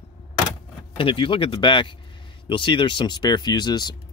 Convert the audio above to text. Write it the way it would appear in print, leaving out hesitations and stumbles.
And if you look at the back, you'll see there's some spare fuses.